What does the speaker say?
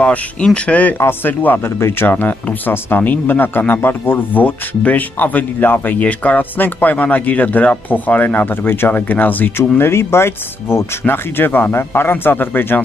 Ինչ է ասելու Ադրբեջանը Ռուսաստանին, բնականաբար որ ոչ, բեր ավելի լավ է երկարացնենք պայմանագիրը, դրա փոխարեն Ադրբեջանը գնա զիջումների, բայց ոչ։ Նախիջևանը առանց ադրբեջանցիների։